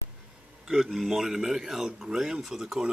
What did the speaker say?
Good morning, America. Al Graham for the Corner.